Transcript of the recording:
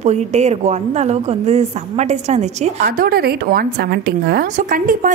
போயிட்டே இருக்கும். அந்த அளவுக்கு வந்து செம்ம டேஸ்ட்டாக இருந்துச்சு. அதோட ரேட் 170ங்க. ஸோ கண்டிப்பாக.